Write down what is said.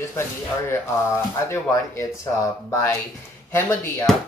Usually, our other one, it's by Hemodea.